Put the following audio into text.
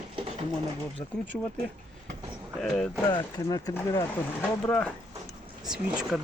То можна було б закручувати. Так, на карбюратор добра. Свічка.